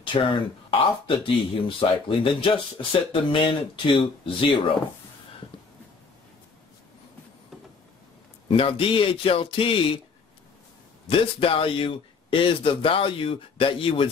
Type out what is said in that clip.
Turn off the dehum cycling, then just set the min to 0. Now DHLT, this value is the value that you would